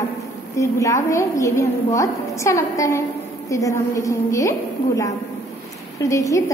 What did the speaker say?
तो ये गुलाब है, ये भी हमें बहुत अच्छा लगता है, तो इधर हम लिखेंगे गुलाब। फिर देखिए।